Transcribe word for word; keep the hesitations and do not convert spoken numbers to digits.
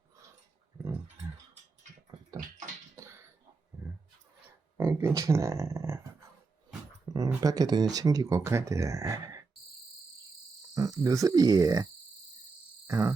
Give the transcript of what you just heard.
음, 일단, 음, 괜찮아. 음, 밖에도 이제 챙기고 가야 돼. 음, 녀석이, 어?